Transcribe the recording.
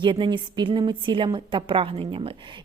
Об'єднані спільними цілями та прагненнями.